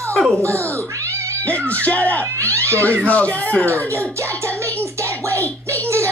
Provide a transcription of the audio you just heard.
Food. Mittens, shut up! Bro, his house is terrible. Don't you talk to Mittens that way. Mittens is a